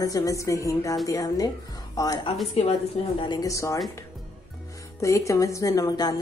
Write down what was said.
चम्मच में हींग डाल दिया हमने। और अब इसके बाद इसमें हम डालेंगे सॉल्ट। तो 1 चम्मच इसमें नमक डालना।